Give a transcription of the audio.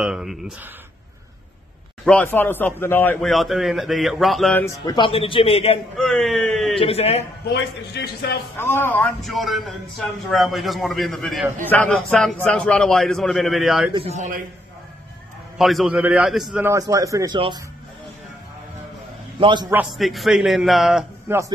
Right, final stop of the night. We are doing the Rutlands. We bumped into Jimmy again. Hey. Jimmy's here. Boys, introduce yourselves. Hello, I'm Jordan, and Sam's around, but he doesn't want to be in the video. Sam's run away, doesn't want to be in the video. This is Holly. Holly's also in the video. This is a nice way to finish off. Nice rustic feeling, rustic.